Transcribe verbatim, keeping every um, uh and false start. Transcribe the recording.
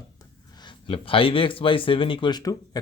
তাহলে five x by seven equals to.